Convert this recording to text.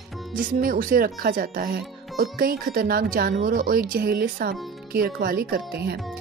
जिसमें उसे रखा जाता है और कई खतरनाक जानवरों और एक जहरीले सांप की रखवाली करते हैं।